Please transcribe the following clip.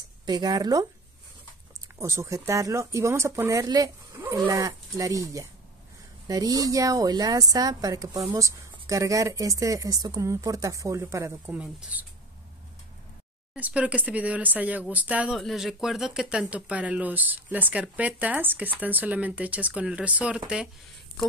Pegarlo o sujetarlo y vamos a ponerle la arilla o el asa para que podamos cargar esto como un portafolio para documentos. Espero que este video les haya gustado. Les recuerdo que tanto para las carpetas que están solamente hechas con el resorte, como